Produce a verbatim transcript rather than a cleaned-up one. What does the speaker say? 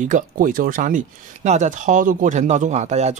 一个贵州商利。那在操作过程当中啊，大家。